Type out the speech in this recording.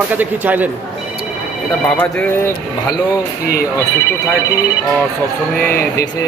কাছে কি চাইলেন? এটা বাবা যে ভালো কি সুস্থ থাকি আর সবসময় দেশে।